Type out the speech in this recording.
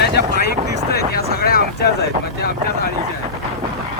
ज्या बाईक दिसत आहेत या सगळ्या आमच्याच आहेत, म्हणजे आमच्याच आळीच्या आहेत.